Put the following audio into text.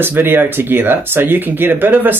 This video together so you can get a bit of a